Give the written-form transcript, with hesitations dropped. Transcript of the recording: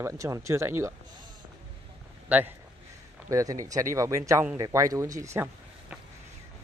Vẫn còn chưa dãy nhựa. Đây, bây giờ thì Định sẽ đi vào bên trong để quay cho quý anh chị xem.